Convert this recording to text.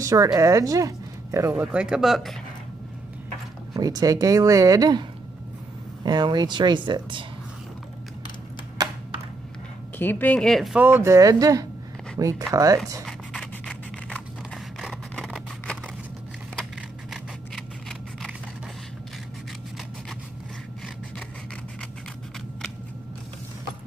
Short edge, it'll look like a book. We take a lid and we trace it. Keeping it folded, we cut.